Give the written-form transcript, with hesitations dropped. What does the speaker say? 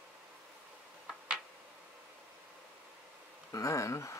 And then